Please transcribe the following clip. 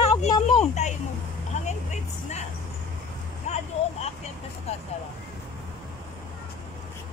Na mo. Tayo mo. Hanging bridge na. Na doon, aakyat ka sa taas.